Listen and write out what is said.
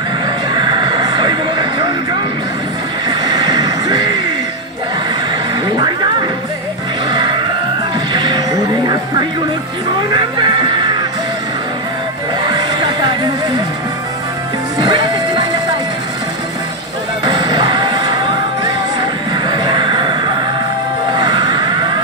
最後まで手は抜かん。終わりだ。俺が最後の希望なんだ。仕方ありません。潰れてしまいなさい。